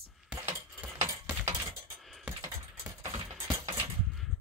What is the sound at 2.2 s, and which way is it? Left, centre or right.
Typing, right.